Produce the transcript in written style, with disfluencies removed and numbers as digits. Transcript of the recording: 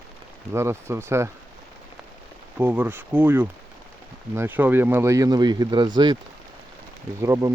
Зараз це все повершкую. Знайшов я мелаїновий гідразид. Зробимо.